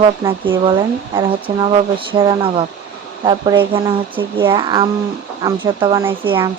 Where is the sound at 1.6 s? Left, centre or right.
Right.